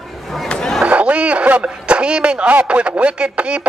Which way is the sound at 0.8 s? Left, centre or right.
Right.